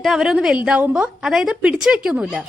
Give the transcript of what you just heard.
അവരൊന്ന് വലുതാവുമ്പോൾ, അതായത് പിടിച്ചു വെക്കൊന്നുമില്ല.